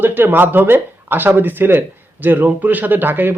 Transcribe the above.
প্রজেক্টের মাধ্যমে আশাবাদী ছিলেন যে রংপুরের সাথে ঢাকাকে।